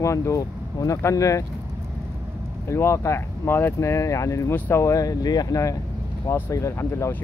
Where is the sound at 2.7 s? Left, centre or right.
Left.